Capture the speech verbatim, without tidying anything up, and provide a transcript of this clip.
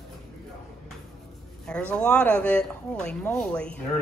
There's a lot of it. Holy moly. There.